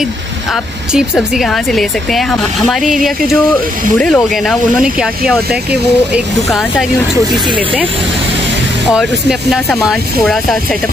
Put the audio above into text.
आप चीप सब्ज़ी कहाँ से ले सकते हैं? हमारे एरिया के जो बूढ़े लोग हैं ना, उन्होंने क्या किया होता है कि वो एक दुकान सारी छोटी सी लेते हैं और उसमें अपना सामान थोड़ा सा सेटअप।